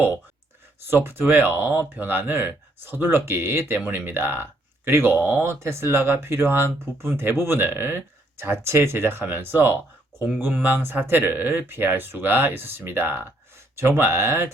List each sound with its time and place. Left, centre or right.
0.9 s speech: right
3.8 s speech: right